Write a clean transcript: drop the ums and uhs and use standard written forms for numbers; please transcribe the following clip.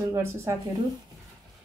गर्छु साथीहरू।